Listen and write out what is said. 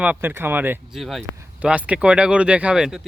আপনার খামারে। জি ভাই। তো আজকে কয়টা গরু দেখাবেন?